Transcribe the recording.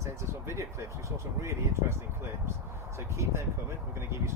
Sent us some video clips. We saw some really interesting clips, so keep them coming. We're going to give you